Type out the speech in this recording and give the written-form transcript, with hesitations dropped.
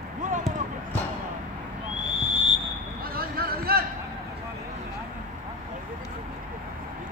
Vur amına koyayım. Hadi hadi gel, hadi gel.